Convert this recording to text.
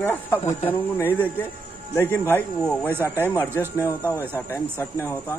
बहुत जनों को नहीं देखे, लेकिन भाई वो वैसा टाइम एडजस्ट नहीं होता, वैसा टाइम सेट नहीं होता।